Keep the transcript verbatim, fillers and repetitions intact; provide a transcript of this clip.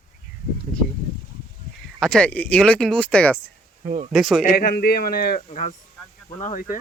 জি আচ্ছা, এ- এগুলো কিন্তু উস্তা গাছ দেখছো? এ- এখান দিয়ে মানে ঘাস বোনা হয়েছে।